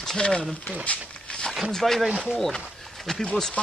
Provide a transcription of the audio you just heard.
Turn and push. That becomes very, very important. When people are